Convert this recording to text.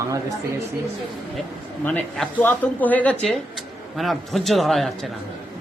বাংলাদেশ থেকে এসেছি। মানে এত আতঙ্ক হয়ে গেছে, মানে আর ধৈর্য ধরা যাচ্ছে না।